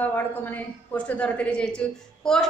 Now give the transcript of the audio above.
వాడుకోమని post ద్వారా తెలియజేయచ్చు. Post.